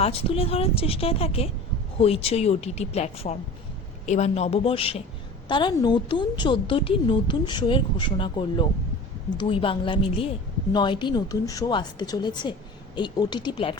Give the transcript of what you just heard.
কাজ তুলে ধরার চেষ্টায় থাকে হইচই ওটিটি প্ল্যাটফর্ম। এবার নববর্ষে তারা নতুন 14টি নতুন শোয়ের ঘোষণা করলো। দুই বাংলা মিলিয়ে 9টি নতুন শো আসতে চলেছে এই ওটিটি প্ল্যাটফর্ম।